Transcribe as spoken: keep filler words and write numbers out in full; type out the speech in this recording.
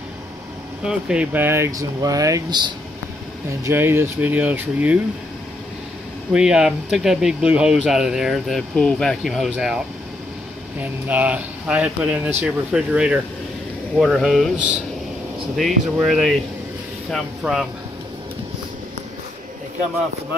Okay, Bags and Wags and Jay, this video is for you. We um, took that big blue hose out of there, the pool vacuum hose out, and uh, I had put in this here refrigerator water hose. So these are where they come from. They come up from